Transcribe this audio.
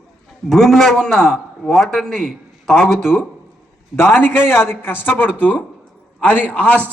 భూమిలో ఉన్న వాటర్ని తాగుతూ దానికై అది కష్టపడుతూ అది ఆ.